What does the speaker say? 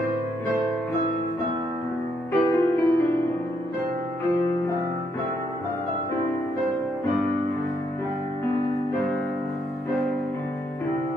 (no speech)